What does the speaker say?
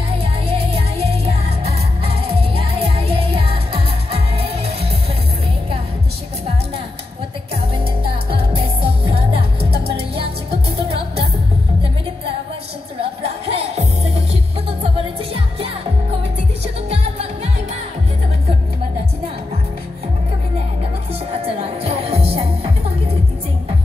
Balenciaga Dolce Gabbana วัตกาเวเนตาอาเมโซพราดาตามมารยาทฉันก็คงต้องรับนะ แต่ไม่ได้แปลว่าฉันจะรับรักเฮ้เธอก็คิดว่าต้องทำอะไรที่ยากยากความเป็นจริงที่ฉันต้องการมันง่ายมากแค่เธอเป็นคนธรรมดาที่น่ารัก ก็ไม่แน่นะว่าที่ฉันอาจจะรักโทรหาฉันก็ต้องคิดถึงจริงๆ